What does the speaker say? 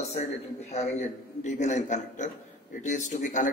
Side it will be having a DB9 connector. It is to be connected.